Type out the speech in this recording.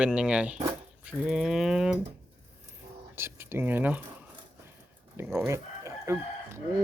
เป็นยังไง ยังไงเนาะ ดึงออกงี้